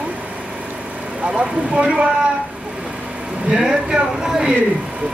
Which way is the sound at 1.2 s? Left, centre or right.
Right.